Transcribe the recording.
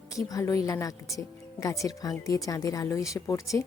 কি ভালোই লাগছে, গাছের ফাঁক দিয়ে চাঁদের আলো এসে পড়ছে।